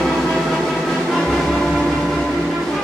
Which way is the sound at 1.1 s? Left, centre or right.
Centre.